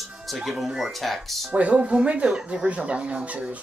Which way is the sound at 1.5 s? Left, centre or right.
Right.